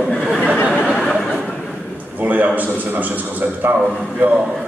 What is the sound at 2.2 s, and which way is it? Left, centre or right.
A man's voice, right.